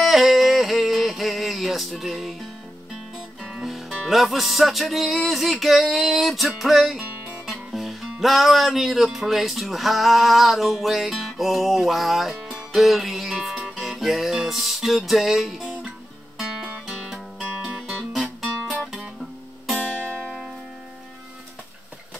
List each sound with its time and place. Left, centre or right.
0.0 s music: centre
3.9 s speech: centre
7.4 s music: centre
8.2 s speech: centre
16.6 s music: centre